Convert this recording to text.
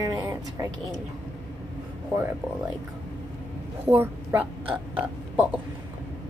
And it's freaking horrible, like horrible.